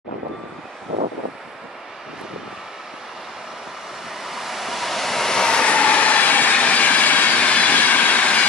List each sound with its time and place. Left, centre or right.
4.1 s vehicle: centre; by 6.5 s left
6.5 s train: left
7.3 s train: left